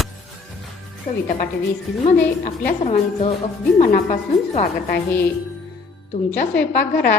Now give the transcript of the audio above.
कविता पाटील रेसिपीजमध्ये आपल्या सर्वांचं अगदी मनापासून स्वागत आहे. तुमच्या स्वयंपाकघरात.